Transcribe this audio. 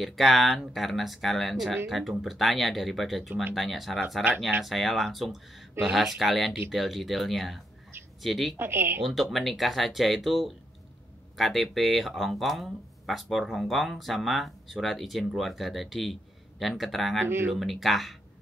Pikirkan karena sekalian saya kadung bertanya daripada cuma tanya syarat-syaratnya, saya langsung bahas kalian detail-detailnya. Jadi untuk menikah saja itu KTP Hong Kong, paspor Hong Kong, sama surat izin keluarga tadi dan keterangan belum menikah.